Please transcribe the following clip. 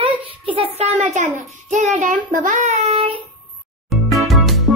Please subscribe my channel. Till that time, bye bye.